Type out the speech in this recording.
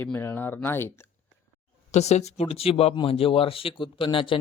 मिळणार नाहीत. तसेच पुढची बाब म्हणजे वार्षिक उत्पन्नाच्या.